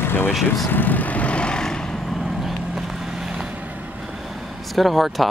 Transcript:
No issues. It's got a hard top.